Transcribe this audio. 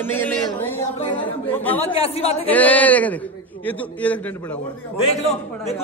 नहीं, नहीं, नहीं। बाबा कैसी बातें कर रहे हो? ये देख, देख, ये तो, ये देख, डेंट पड़ा हुआ है। देख लो, देखो।